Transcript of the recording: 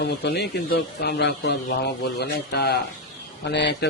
মতনই, কিন্তু আমরা ক্রস ব্রাহ্মা বলবো না, একটা মানে একটা।